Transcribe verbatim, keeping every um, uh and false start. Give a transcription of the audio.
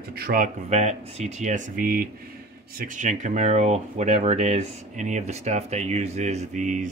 It's a truck, Vette, C T S V, sixth gen Camaro, whatever it is, any of the stuff that uses these.